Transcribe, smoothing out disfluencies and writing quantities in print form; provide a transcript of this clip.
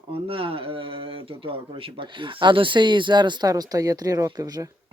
Вона, то, коротше, пак. А до сеї зараз староста є 3 роки вже.